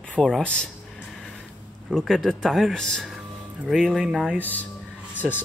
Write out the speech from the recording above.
For us. Look at the tires, really nice. It says